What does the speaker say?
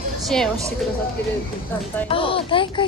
支援をしてくださってる団体の。ああ、大会。